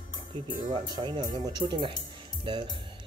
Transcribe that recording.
Quý vị và các bạn xoáy nào ra một chút như này để.